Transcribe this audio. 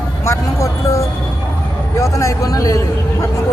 Mutton కొట్లు యువత నైపుణ్యం లేదు. మటన్.